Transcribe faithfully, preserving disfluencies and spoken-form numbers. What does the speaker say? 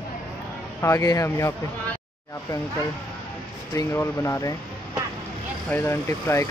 आ गए हैं हम यहाँ पे। यहाँ पे uncle spring roll बना रहे हैं और इधर आंटी फ्राई।